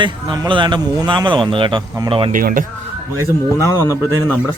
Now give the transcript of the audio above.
നമ്മൾ വേണ്ട മൂന്നാമത് വന്നു കേട്ടോ നമ്മുടെ വണ്ടി കൊണ്ട്. അപ്പോൾ ഗൈസ്, മൂന്നാമത് വന്നപ്പോഴത്തേനും നമ്മുടെ